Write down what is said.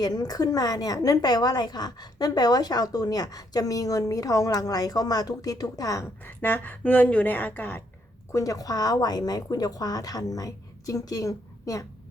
ยญขึ้นมาเนี่ยนั่นแปลว่าอะไรคะนั่นแปลว่าชาวตุลเนี่ยจะมีเงินมีทองหลั่งไหลเข้ามาทุกทิศทุกทางนะเงินอยู่ในอากาศ คุณจะคว้าไหวไหมคุณจะคว้าทันไหมจริงๆเนี่ย